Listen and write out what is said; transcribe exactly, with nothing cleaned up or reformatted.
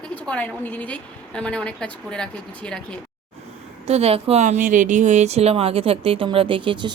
কিছু করায় না, ও নিজে নিজেই মানে অনেক কাজ করে রাখে, গুছিয়ে রাখে। তো দেখো, আমি রেডি হয়েছিলাম আগে থাকতেই, তোমরা দেখেছো।